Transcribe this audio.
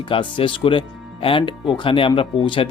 কাজ শেষ করে অ্যান্ড ওখানে আমরা পৌঁছাতে।